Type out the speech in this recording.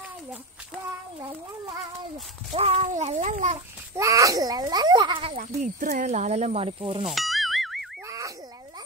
ഇത്ര നേരം ലാലെല്ലാം പാടി പോരണോ?